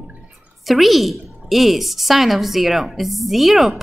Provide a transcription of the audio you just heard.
3 is sine of 0, 0